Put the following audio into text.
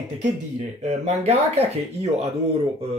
Che dire, mangaka che io adoro.